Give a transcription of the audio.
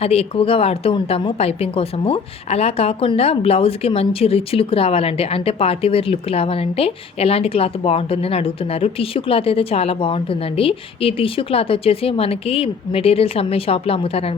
అది ఎక్కువగా వాడుతూ ఉంటాము పైపింగ్ కోసము. అలా కాకుండా బ్లౌజ్కి మంచి రిచ్ లుక్ రావాలంటే, అంటే party wear look రావాలంటే ఎలాంటి క్లాత్ బాగుంటుందని అడుగుతున్నారు. టిష్యూ క్లాత్ అయితే చాలా బాగుంటుందండి. ఈ టిష్యూ క్లాత్ వచ్చేసి మనకి మెటీరియల్స్ అమ్మే షాప్లో అమ్ముతారనమాట.